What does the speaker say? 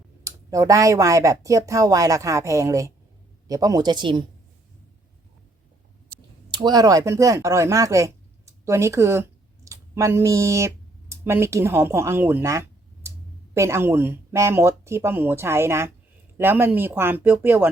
เราได้ไวน์แบบเทียบเท่าไวน์ราคาแพงเลย เดี๋ยวป้าหมูจะชิม โอ้ยอร่อยเพื่อนๆ อร่อยมากเลย ตัวนี้คือ มันมีกลิ่นหอมขององุ่นนะ เป็นองุ่นแม่มดที่ป้าหมูใช้นะ แล้วมันมีความเปรี้ยวๆ